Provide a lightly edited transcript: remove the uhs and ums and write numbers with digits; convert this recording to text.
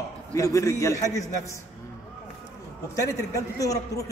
بينه وبين رجالته. في حاجز نفسي، وابتدت رجالته تهرب تروح.